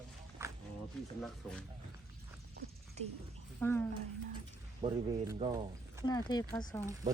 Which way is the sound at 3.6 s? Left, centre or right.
Centre.